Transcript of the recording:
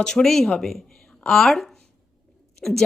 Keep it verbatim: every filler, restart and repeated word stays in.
বছরেই হবে। আর।